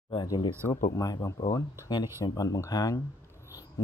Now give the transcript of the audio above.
បាទជំរាបសួរពុកម៉ែបងប្អូនថ្ងៃនេះខ្ញុំបានបង្ហាញ។